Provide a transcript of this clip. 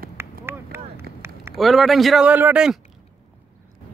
Well batting Siraj, well batting.